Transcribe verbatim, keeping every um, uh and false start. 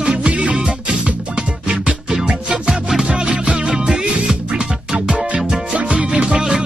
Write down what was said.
Some people call it. Some people call it.